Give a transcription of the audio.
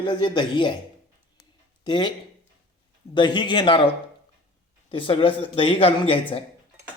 जे दही आहे ते दही घेणार आहोत, ते सगळं दही घालून घ्यायचं आहे.